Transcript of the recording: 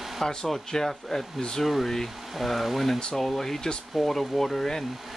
I saw Jeff at Missouri Wind and Solar. He just poured the water in.